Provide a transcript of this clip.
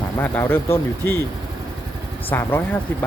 สามารถดาวน์เริ่มต้นอยู่ที่ 350 บาท.